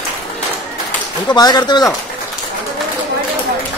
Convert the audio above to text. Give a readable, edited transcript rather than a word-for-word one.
उनको बाय करते हुए जाओ।